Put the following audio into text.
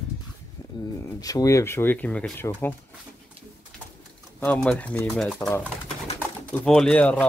بشوية بشوية كما كتشوفوا. ها هما الحميمات، راه ال volière راه.